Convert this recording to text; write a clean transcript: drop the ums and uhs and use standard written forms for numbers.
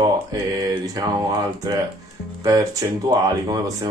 E diciamo altre percentuali, come possiamo